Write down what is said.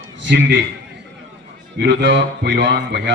शिंदे विरुद्ध पैलवान भैया.